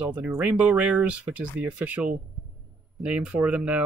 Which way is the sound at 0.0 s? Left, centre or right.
Right.